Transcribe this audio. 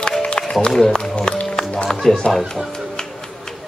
同仁，然后来介绍一下。